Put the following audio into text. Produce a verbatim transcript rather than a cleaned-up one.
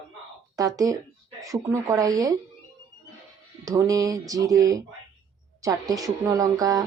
তাতে শুকনো কড়াইয়ে ধনে, জিরে, চারটে শুকনো লঙ্কা।